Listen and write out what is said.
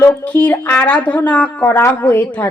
লক্ষ্মীর আরাধনা করা হয়ে থাকে।